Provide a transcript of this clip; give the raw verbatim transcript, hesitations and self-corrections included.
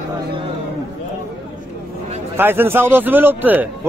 Qaysini savdosi bo'lyapti?